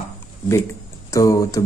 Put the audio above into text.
Big to.